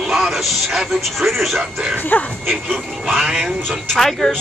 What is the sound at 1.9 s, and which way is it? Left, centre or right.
Speech, left.